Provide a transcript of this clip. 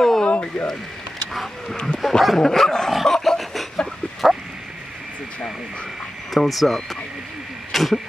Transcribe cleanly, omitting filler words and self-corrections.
Oh my god. It's a challenge. Don't stop.